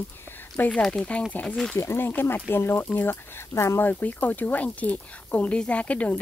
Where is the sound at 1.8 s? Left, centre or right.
Left.